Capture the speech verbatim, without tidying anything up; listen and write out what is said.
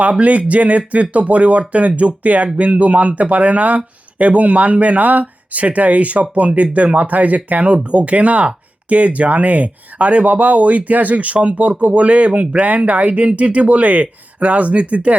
Public যে নেতৃত্ব পরিবর্তনের যুক্তি এক বিন্দু মানতে পারে না এবং মানবে না, সেটা এইসব পণ্ডিতদের মাথায় যে কেন ঢোকে না কে জানে। আরে বাবা, ঐতিহাসিক সম্পর্ক বলে এবং ব্র্যান্ড আইডেন্টিটি বলে রাজনীতিতে।